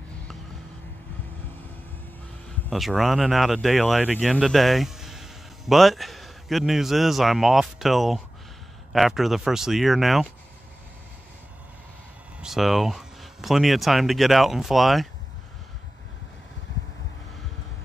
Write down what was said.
I was running out of daylight again today, but good news is I'm off till after the first of the year now. So plenty of time to get out and fly.